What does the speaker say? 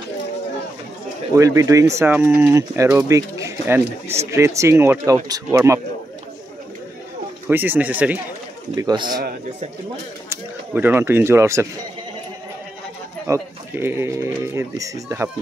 We'll be doing some aerobic and stretching workout warm up, which is necessary because we don't want to injure ourselves. Okay, this is the half.